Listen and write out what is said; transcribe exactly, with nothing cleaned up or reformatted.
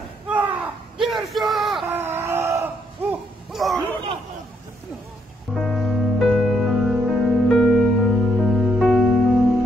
Ah! Give it a shot! Ah!